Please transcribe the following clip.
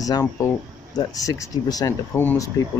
Example that 60% of homeless people.